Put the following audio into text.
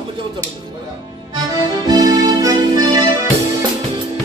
(no speech)